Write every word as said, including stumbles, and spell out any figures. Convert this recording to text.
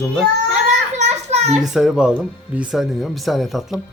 Merhaba arkadaşlar. Bilgisayarı bağladım. Bilgisayar deniyorum. Bir saniye tatlım.